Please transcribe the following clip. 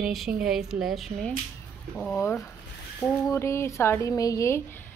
Finishing है इस लैश में और पूरी साड़ी में ये।